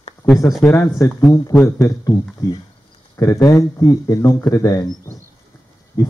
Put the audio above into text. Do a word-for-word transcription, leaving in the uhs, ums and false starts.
Questa speranza è dunque per tutti, credenti e non credenti. Di